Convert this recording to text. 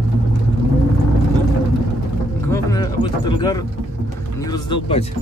Главное, об этот ангар не раздолбать.